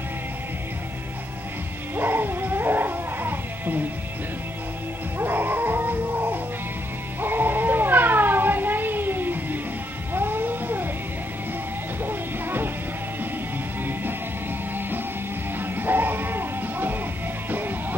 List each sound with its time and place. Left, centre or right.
2.0 s music: right
5.2 s music: right
7.2 s cat: right
12.0 s music: right
15.6 s music: right